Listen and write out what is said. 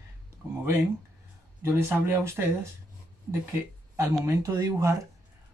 Como ven, yo les hablé a ustedes de que al momento de dibujar